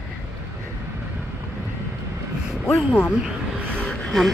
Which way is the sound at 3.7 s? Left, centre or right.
Centre.